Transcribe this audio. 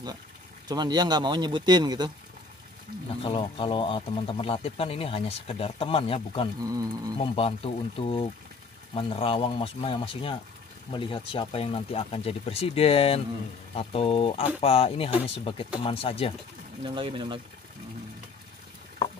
Nggak. Cuman dia nggak mau nyebutin gitu. Nah, kalau teman-teman Latif kan ini hanya sekedar teman ya, bukan membantu untuk menerawang, maksudnya melihat siapa yang nanti akan jadi presiden atau apa. Ini hanya sebagai teman saja. Minum lagi, minum lagi.